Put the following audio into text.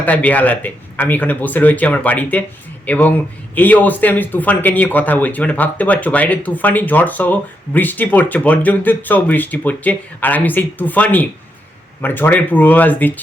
বেহালাতে। আমি এখানে বসে রয়েছি আমার বাড়িতে এবং এই অবস্থায় আমি তুফানকে নিয়ে কথা বলছি। মানে ভাবতে পারছো, বাইরে তুফানি ঝড় সহ বৃষ্টি পড়ছে, বজ্রবিদ্যুৎ সহ বৃষ্টি পড়ছে, আর আমি সেই তুফানি মানে ঝড়ের পূর্বাভাস দিচ্ছি।